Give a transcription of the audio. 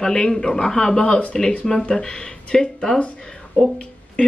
Längderna. Här behövs det liksom inte tvättas. Och